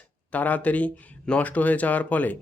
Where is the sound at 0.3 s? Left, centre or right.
Left.